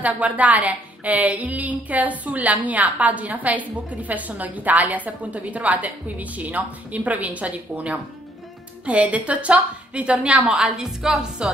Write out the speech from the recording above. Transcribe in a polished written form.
A guardare il link sulla mia pagina Facebook di Fashion Dog Italia, se appunto vi trovate qui vicino in provincia di Cuneo. Detto ciò, ritorniamo al discorso.